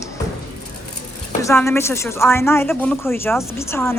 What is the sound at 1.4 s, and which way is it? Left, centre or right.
Speech, centre.